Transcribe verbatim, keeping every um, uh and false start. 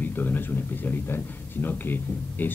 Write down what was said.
Que no es un especialista, sino que es.